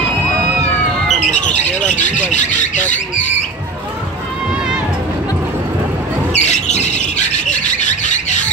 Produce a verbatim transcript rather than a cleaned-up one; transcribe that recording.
Cuando se queda arriba y está así.